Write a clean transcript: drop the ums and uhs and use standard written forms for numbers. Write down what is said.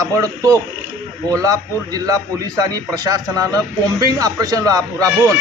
ताबडतोब कोल्हापूर जिल्हा पोलिसांनी प्रशासनानं कोम्बिंग ऑपरेशन राबवून.